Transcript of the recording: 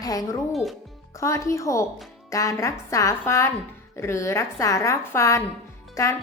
แท้งลูก ข้อที่ 6 การรักษาฟัน หรือรักษารากฟัน การ